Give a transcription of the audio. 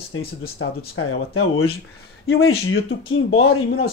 Existência do Estado de Israel até hoje. E o Egito, que embora em